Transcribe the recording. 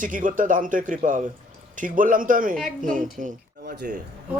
কি করতে হয়, ধাম থেকে কৃপা হবে। ঠিক বললাম তো আমি? একদম। হুম। আছে।